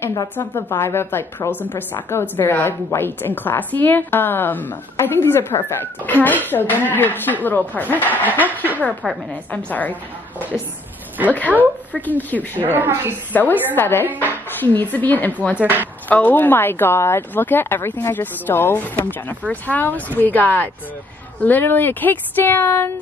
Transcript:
And that's not the vibe of like pearls and Prosecco. It's very like white and classy. I think these are perfect. Can I show them your cute little apartment? Look how cute her apartment is. I'm sorry. Just look how freaking cute she is. She's so aesthetic. She needs to be an influencer. Oh my God. Look at everything I just stole from Jennifer's house. We got literally a cake stand.